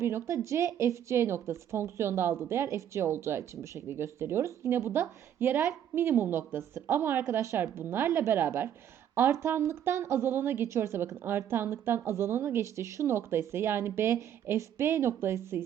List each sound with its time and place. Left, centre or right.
0.0 s a woman's voice: right